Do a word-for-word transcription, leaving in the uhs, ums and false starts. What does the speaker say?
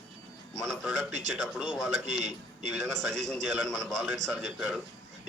మన ప్రొడక్ట్ ఇచ్చేటప్పుడు వాళ్ళకి ఈ విధంగా సజెషన్ చేయాలని మన బాలరెడ్డి సార్ చెప్పాడు.